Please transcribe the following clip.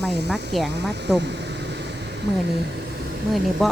ไม้มาแกงมาต้ม มื้อนี้บ่